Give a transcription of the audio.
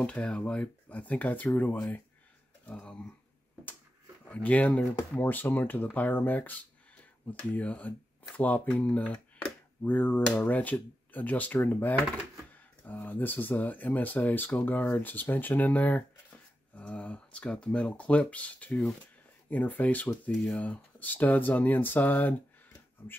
Have. I think I threw it away. Again, they're more similar to the Pyramex with the flopping rear ratchet adjuster in the back. This is a MSA Skull Guard suspension in there. It's got the metal clips to interface with the studs on the inside. I'm